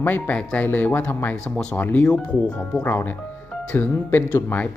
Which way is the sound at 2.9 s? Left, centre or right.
Left.